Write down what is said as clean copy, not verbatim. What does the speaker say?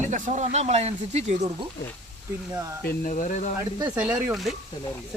Customer വന്നാൽ നമ്മൾ അതിനനുസരിച്ച് ചെയ്ത് കൊടുക്കും. പിന്നെ പിന്നെ വേറെ ഏതാ? അടുത്ത സെലേറിയോ ഉണ്ട്. സെലേറിയോ.